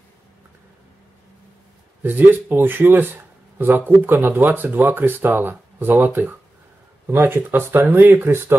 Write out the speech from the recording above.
Здесь получилась закупка на 22 кристалла золотых. Значит, остальные кристаллы.